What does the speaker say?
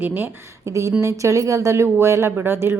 ಇದು ಇನ್ನು ಚಳಿಗಾಲದಲ್ಲಿ ಹೂವು ಎಲ್ಲ ಬಿಡೋದಿಲ್ವ.